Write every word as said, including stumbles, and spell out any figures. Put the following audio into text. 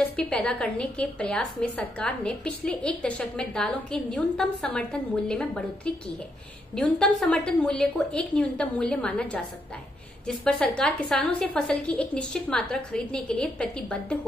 दिलचस्पी पैदा करने के प्रयास में सरकार ने पिछले एक दशक में दालों के न्यूनतम समर्थन मूल्य में बढ़ोतरी की है। न्यूनतम समर्थन मूल्य को एक न्यूनतम मूल्य माना जा सकता है जिस पर सरकार किसानों से फसल की एक निश्चित मात्रा खरीदने के लिए प्रतिबद्ध।